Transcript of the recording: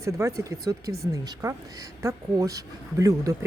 Це 20% знижка. Також блюдо.